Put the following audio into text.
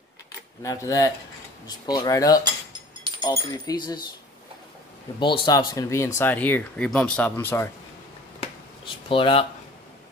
And after that, just pull it right up, all three pieces. Your bolt stop's going to be inside here, or your bump stop, I'm sorry. Just pull it out.